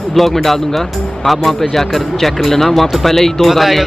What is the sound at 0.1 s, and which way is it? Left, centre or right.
Speech, centre.